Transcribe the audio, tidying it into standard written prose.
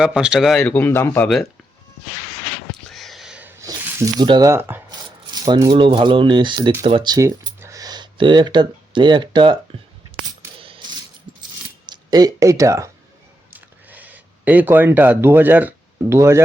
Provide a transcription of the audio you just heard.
5 টাকা এরকম দাম পাবে। 2 টাকা কয়েনগুলো ভালো নিয়ে এসছে দেখতে পাচ্ছি। তো এই কয়েনটা 2000।